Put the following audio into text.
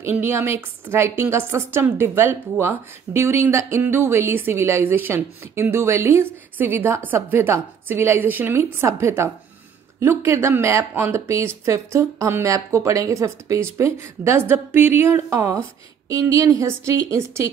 India में एक writing का सिस्टम डेवलप हुआ during the Indus Valley civilization. Indus Valley सभ्यता, सिविलाइजेशन मीन सभ्यता। Look at the map on the page fifth. हम मैप को पढ़ेंगे फिफ्थ पेज पे। Thus the period of Indian history is